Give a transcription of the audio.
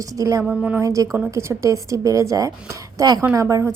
দিলে আমার মনে হয় যে কোনো কিছু টেস্টই বেড়ে যায়। তো এখন আবার হচ্ছে।